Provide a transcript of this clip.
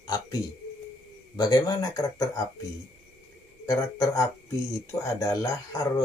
Api. Bagaimana karakter api? Karakter api itu adalah.